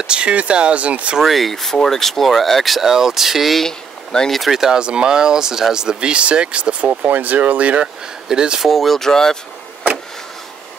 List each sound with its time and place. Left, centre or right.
0.0 s speech: right
1.2 s speech: centre
2.9 s speech: centre
3.6 s a sound: centre
4.5 s speech: centre
4.7 s speech: right
7.0 s speech: right
7.8 s speech: right
8.6 s speech: centre
9.0 s speech: centre